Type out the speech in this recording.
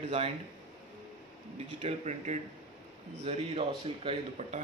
Designed digital printed zari raw silk का ये दुपट्टा।